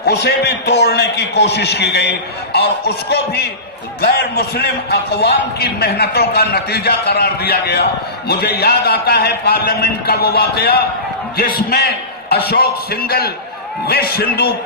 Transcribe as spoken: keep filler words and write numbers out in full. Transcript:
उसे भी तोड़ने की कोशिश की गई और उसको भी गैर मुस्लिम अकवाम की मेहनतों का नतीजा करार दिया गया। मुझे याद आता है पार्लियामेंट का वो वाकया जिसमें अशोक सिंघल विश्व हिंदू।